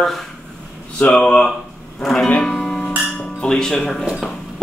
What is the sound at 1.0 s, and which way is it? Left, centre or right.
Speech, centre.